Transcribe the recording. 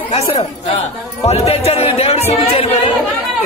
పళ్ళు తెచ్చారు, దేవుడు చూపించారు.